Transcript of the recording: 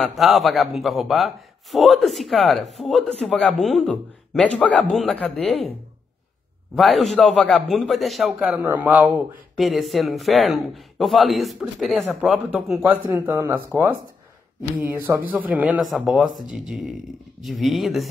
Matar, o vagabundo vai roubar. Foda-se, cara. Foda-se o vagabundo. Mete o vagabundo na cadeia. Vai ajudar o vagabundo e vai deixar o cara normal perecer no inferno? Eu falo isso por experiência própria. Eu tô com quase 30 anos nas costas e só vi sofrimento nessa bosta de vida.